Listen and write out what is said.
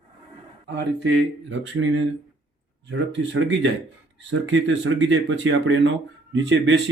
આ રીતે રક્ષણીને ઝડપથી સળગી જાય, સરખી રીતે સળગી જાય પછી આપણે એનો નીચે બેસી.